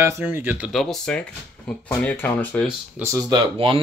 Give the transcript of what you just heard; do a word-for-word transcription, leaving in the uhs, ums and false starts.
Bathroom, you get the double sink with plenty of counter space. This is that one.